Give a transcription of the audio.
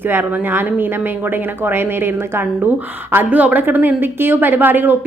ഞാനും മീനമ്മയും കൂടെ ഇങ്ങനെ കുറേ നേരം ഇരുന്ന് കണ്ടു. അല്ലു അവിടെ കിടന്ന് എന്തൊക്കെയോ പരിപാടികൾ.